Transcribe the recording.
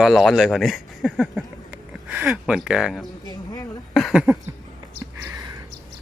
ก็ร้อนเลยคราวนี้ เหมือนแกล้งครับ กางเกงแห้งแล้ว